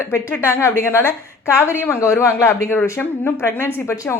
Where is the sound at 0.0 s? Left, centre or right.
Left.